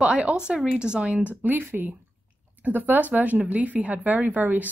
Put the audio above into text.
But I also redesigned Leafey. The first version of Leafey had very, very